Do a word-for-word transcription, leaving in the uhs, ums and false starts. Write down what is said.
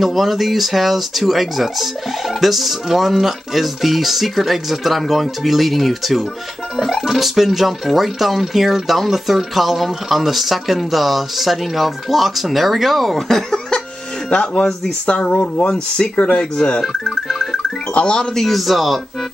One of these has two exits. This one is the secret exit that I'm going to be leading you to. Spin jump right down here, down the third column on the second uh, setting of blocks, and there we go! That was the Star Road one secret exit. A lot of these uh,